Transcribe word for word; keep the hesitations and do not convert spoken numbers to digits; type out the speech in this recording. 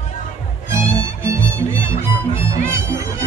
(no speech)